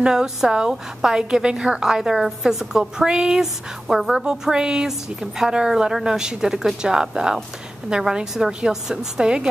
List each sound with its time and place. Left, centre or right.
0.0 s a woman's voice: centre